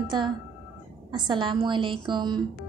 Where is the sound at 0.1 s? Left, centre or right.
Centre.